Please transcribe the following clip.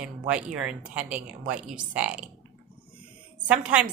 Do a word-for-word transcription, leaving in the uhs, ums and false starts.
In what you're intending and what you say. Sometimes